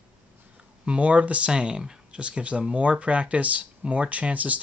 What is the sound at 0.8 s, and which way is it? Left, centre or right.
Speech, right.